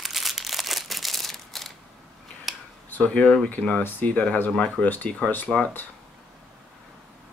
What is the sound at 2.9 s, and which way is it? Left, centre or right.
Speech, left.